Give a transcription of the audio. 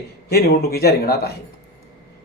हे निवडणुकीच्या रिंगणात आहेत.